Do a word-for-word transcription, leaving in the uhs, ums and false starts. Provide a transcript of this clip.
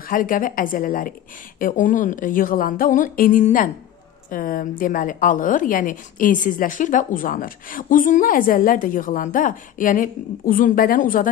Həlqəvi əzələləri e, onun yığılanda onun enindən e, deməli alır, yəni ensizləşir və uzanır. Uzunlu əzələlər də yığılanda, yəni uzun bədəni uzadan.